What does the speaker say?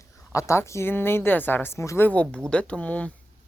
А так він не йде зараз. Можливо, буде, тому.